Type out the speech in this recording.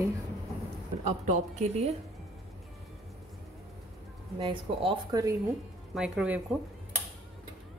अब टॉप के लिए मैं इसको ऑफ कर रही हूँ माइक्रोवेव को।